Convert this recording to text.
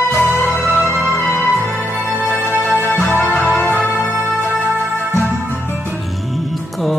いか。